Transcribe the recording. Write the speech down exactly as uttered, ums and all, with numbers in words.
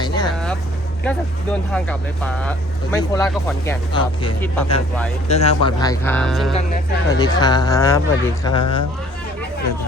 เนี่ย ครับ น่าจะเดินทางกลับเลยป้า ไม่โคราชก็ขอนแก่นครับ โอเค ที่ปักหมุดไว้ เดินทางปลอดภัยครับ เช่นกันนะครับ สวัสดีครับสวัสดีครับเดินทาง